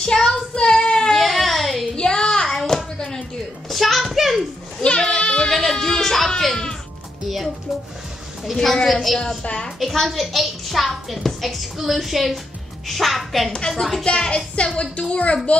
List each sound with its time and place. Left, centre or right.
0.0 s child singing: centre
1.1 s baby cry: centre
2.0 s hands: centre
3.7 s a sound: centre
5.2 s a sound: left
5.5 s music: centre
7.2 s a child's voice: centre
8.5 s a woman's voice: centre
9.4 s a woman's voice: left
9.8 s a woman's voice: centre
14.0 s a woman's voice: centre
14.8 s a woman's voice: left